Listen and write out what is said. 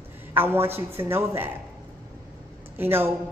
I want you to know that. You know,